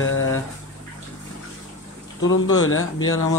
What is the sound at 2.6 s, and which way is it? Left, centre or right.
Speech, left.